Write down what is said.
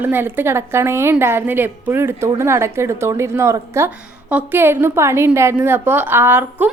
നിലത്ത് കിടക്കണേ ഉണ്ടായിരുന്നില്ല. എപ്പോഴും എടുത്തുകൊണ്ട് നടക്കുക, എടുത്തുകൊണ്ടിരുന്ന് ഉറക്കുക ഒക്കെ ആയിരുന്നു പണി ഉണ്ടായിരുന്നത്. അപ്പോൾ ആർക്കും